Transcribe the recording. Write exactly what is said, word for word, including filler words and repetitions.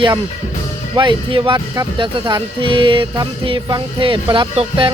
ยม ไว้ที่วัดครับจัดสถานที่ทำทีฟังเทศน์ประดับตกแต่ง